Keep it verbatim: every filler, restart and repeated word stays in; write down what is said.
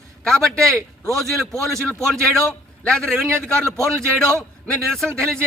కాబట్టి రోజు పోలీసులు ఫోన్ చేయడం, లేదా రెవెన్యూ అధికారులు ఫోన్లు చేయడం, మీరు నిరసన తెలియజే.